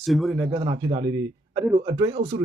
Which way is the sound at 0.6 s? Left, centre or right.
Right.